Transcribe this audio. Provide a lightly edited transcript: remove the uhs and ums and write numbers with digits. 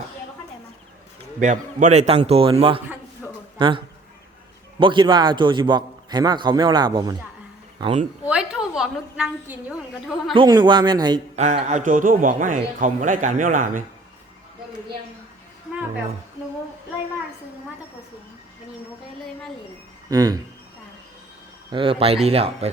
เดี๋ยวรถคันไหนมา แบบบ่ได้ตั้งตัวแม่นบ่ ตั้งโต ฮะบ่คิดว่าอาโจสิบอกให้มาเขาแมวล่าบ่มัน จ้ะ เอา โอ้ยโทรบอกหนุนั่งกินอยู่ผมก็โทรมา ลุงนึกว่าแม่นให้อาโจโทรบอกมาให้เขารายการแมวล่าไหม มาแบบหนูเลยมาซื้อมาแตะโกสูงวันนี้หนูก็เลยมาเล่น อืม จ้ะ เออไปดีแล้วไป